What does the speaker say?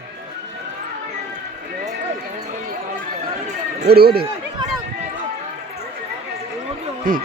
ஓடு ஓடு.